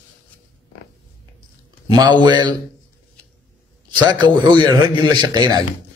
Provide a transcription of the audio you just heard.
Maaweel saaka wuxuu yeedhay raggii la shaqaynayo.